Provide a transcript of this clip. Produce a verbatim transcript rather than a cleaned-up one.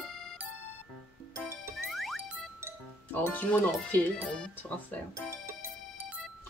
어, 김원호 어필. 어, 좋았어요.